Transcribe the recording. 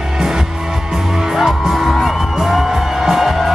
(no speech)